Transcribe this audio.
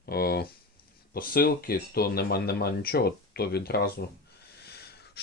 посилки, то нема нічого, то відразу.